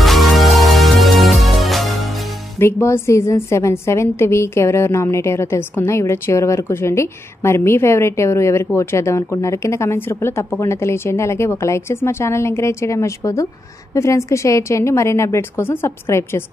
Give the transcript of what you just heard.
Bigg Boss season 7 7th week ఎవరెవరు nominate అయ్యారో తెలుసుకుందాం. ఈ వీడియో చివరి వరకు చూడండి. మరి మీ ఫేవరెట్ ఎవరు, ఎవరికి ఓట్ చేద్దాం అనుకుంటున్నారు కింద కమెంట్స్ రూపంలో తప్పకుండా తెలియచేయండి. అలాగే ఒక లైక్ చేసి మా ఛానల్ని ఎంకరేజ్ చేయడం మర్చిపోదు. మీ ఫ్రెండ్స్కి షేర్ చేయండి. మరిన్ని అప్డేట్స్ కోసం సబ్స్క్రైబ్ చేసుకోండి.